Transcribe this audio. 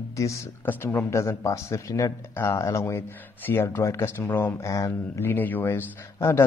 This custom ROM doesn't pass safety net, along with CrDroid custom ROM and Lineage OS.